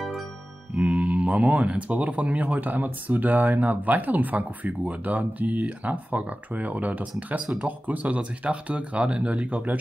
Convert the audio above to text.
Moin Moin, ein, zwei Worte von mir heute einmal zu deiner weiteren Funko-Figur, da die Nachfrage aktuell oder das Interesse doch größer ist, als ich dachte, gerade in der League of Legends.